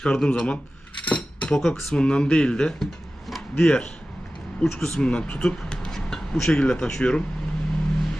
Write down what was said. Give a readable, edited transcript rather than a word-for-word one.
Çıkardığım zaman toka kısmından değil de diğer uç kısmından tutup bu şekilde taşıyorum.